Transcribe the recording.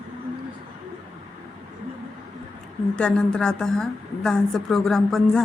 त्यानंतर आता हा डान्सचा प्रोग्राम पण झाला.